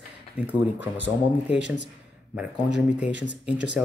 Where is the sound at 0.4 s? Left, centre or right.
Centre.